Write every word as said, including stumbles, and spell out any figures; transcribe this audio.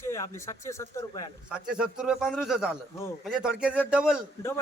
ते आपले सातशे सत्तर रुपये आलं. सातशे सत्तर रुपये पंधरा दिवसाचं आलं. हो. म्हणजे थोडक्यात डबल. डबल.